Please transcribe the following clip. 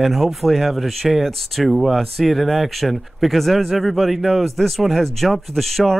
And hopefully having a chance to see it in action, because as everybody knows, this one has jumped the shark.